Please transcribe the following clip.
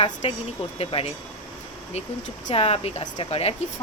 কাজটা গিনি করতে পারে। দেখুন চুপচাপ এই কাজটা করে আর কি।